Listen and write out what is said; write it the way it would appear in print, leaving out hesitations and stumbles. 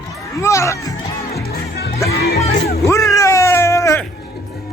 Hurray!